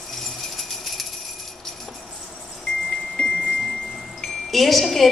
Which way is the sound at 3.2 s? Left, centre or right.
Left.